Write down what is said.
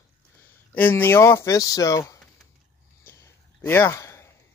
in the office, so yeah.